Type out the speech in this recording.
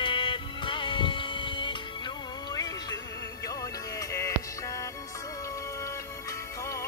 Đêm nay núi rừng gió nhẹ sáng xuân.